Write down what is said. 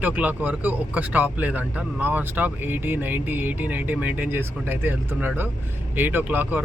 8 o'clock వరకు ఒక్క stop లేదంట. Non stop 80 90 80 90 maintain చేసుకుంటూ అయితే వెళ్తున్నాడు. 8 o'clock వరకు.